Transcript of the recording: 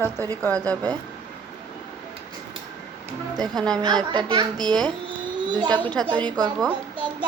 তৈরি করা যাবে। তো এখানে আমি একটা ডিম দিয়ে দুইটা পিঠা তৈরি করব।